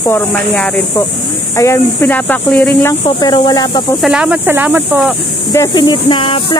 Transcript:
Foreman nga rin po. Ayan, pinapa-clearing lang po pero wala pa po. Salamat, salamat po. Definite na plan.